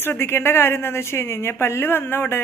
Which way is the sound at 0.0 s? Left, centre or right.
Left.